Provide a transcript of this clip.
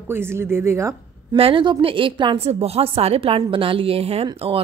आपको इजीली दे देगा। मैंने तो अपने एक प्लांट से बहुत सारे प्लांट बना लिए हैं और।